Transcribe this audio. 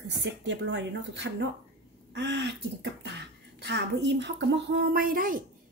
คือเสร็จเรียบร้อยแล้วเนาะทุกท่านเนาะ กินกับตา ถ้าบ่อิ่มเฮาก็มาห่อใหม่ได้